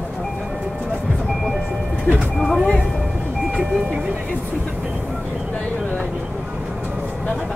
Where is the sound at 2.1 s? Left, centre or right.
Left.